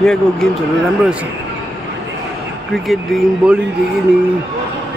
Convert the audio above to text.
यहाँको गेम्सहरू राम्रो रहेछ, क्रिकेटदेखि बलिङदेखि।